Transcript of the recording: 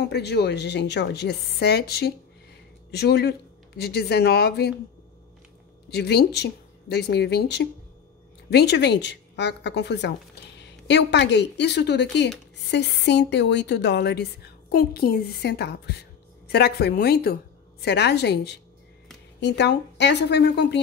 Compra de hoje, gente, ó, dia 7 de julho de 19, de 20, 2020, 2020, ó a confusão. Eu paguei isso tudo aqui, 68 dólares com 15 centavos. Será que foi muito? Será, gente? Então, essa foi minha comprinha.